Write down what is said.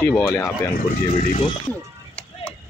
Ball यहाँ पे अंकुर की एबीडी को।